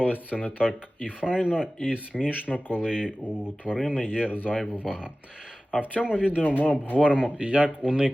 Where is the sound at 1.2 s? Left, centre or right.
Right.